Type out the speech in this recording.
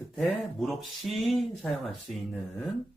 끝에 물 없이 사용할 수 있는.